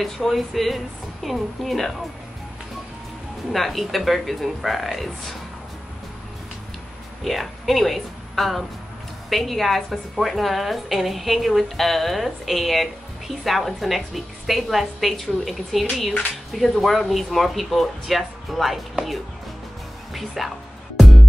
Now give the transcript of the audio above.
Choices and, you know, not eat the burgers and fries. Yeah. Anyways, thank you guys for supporting us and hanging with us, and peace out until next week. Stay blessed, stay true, and continue to be you, because the world needs more people just like you. Peace out.